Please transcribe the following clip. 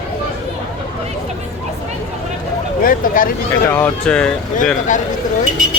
এটা হচ্ছে ওদের।